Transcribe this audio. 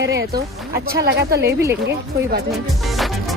रहे हैं तो अच्छा लगा तो ले भी लेंगे, कोई बात नहीं।